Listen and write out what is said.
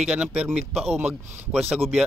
Ka ng permit pa o magkuhan sa gobyerno.